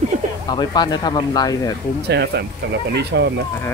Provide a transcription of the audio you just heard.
เอาไปปั้นแล้วทำกำไรเนี่ยคุ้ม ใช่ครับสำหรับคนที่ชอบนะ นะฮะ